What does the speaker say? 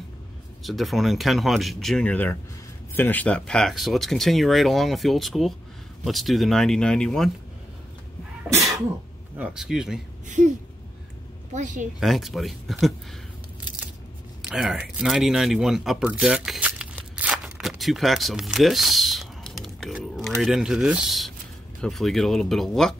It's a different one. And Ken Hodge Jr. there finished that pack. So let's continue right along with the old school. Let's do the 90-91. Oh, excuse me. Bless you. Thanks, buddy. All right, 90-91 Upper Deck. Got two packs of this. We'll go right into this. Hopefully get a little bit of luck.